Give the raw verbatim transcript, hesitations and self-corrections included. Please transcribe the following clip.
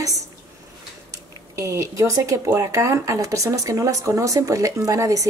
Eh, yo sé que por acá a las personas que no las conocen, pues le van a decir.